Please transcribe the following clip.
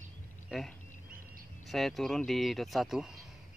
Saya turun di dot 1.